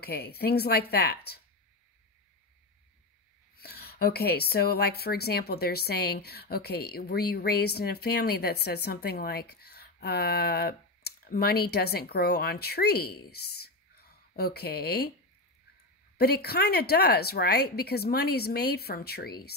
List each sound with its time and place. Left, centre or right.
0.0 s speech: left
3.5 s speech: left
16.2 s speech: left